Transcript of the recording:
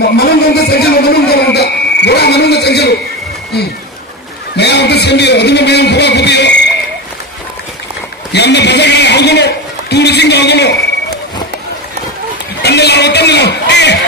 ꯃꯅꯨꯡꯗ ꯑꯝꯇ ꯆꯪꯁꯤꯜꯂꯨ, ꯃꯅꯨꯡꯗ ꯑꯝꯇ, ꯕꯣꯔꯥ ꯃꯅꯨꯡꯗ ꯆꯪꯁꯤꯜꯂꯨ꯫ ꯃꯌꯥꯝ ꯑꯝꯇ ꯁꯦꯝꯕꯤꯌꯨ, ꯑꯗꯨꯅ ꯃꯌꯥꯝ ꯈꯨꯕꯥꯛ ꯈꯨꯕꯤꯌꯨ꯫ ꯌꯥꯝꯅ ꯐꯖꯈ꯭ꯔꯦ, ꯍꯧꯒꯠꯂꯣ, ꯇꯨꯔꯤꯁꯤꯡꯗꯣ ꯍꯧꯒꯠꯂꯣ꯫ ꯇꯞꯅ ꯂꯥꯛꯑꯣ, ꯇꯞꯅ ꯂꯥꯛꯑꯣ꯫